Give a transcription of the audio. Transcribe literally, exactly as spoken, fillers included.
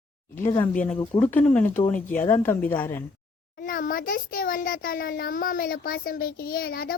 இல்லை தம்பி, எனக்கு கொடுக்கணும்னு தோணுச்சு, அதான் தம்பி தாரன். அண்ணா, மதர்ஸ் டே வந்தா தானே அண்ணா அம்மா மேல பாசம் வைக்கிறியே, அதை.